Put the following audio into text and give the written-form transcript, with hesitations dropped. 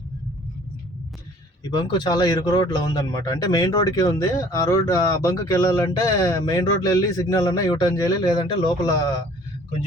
ఈ బంకు చాలా ఇరుకు రోడ్లో ఉందన్నమాట. అంటే మెయిన్ రోడ్కే ఉంది. ఆ రోడ్ ఆ బంకుకి వెళ్ళాలంటే మెయిన్ రోడ్లో వెళ్ళి సిగ్నల్ అన్నా యూటర్న్ చేయాలి, లేదంటే లోపల కొంచెం.